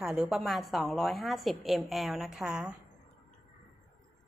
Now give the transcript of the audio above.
ค่ะ หรือประมาณ 250 ml นะคะ